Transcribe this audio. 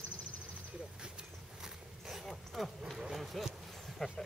Get up. Oh, bounce up.